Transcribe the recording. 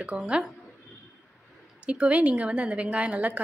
விட்டுக்கோங்க. இப்போவே நீங்கள் வந்து அந்த வெங்காயம் நல்லா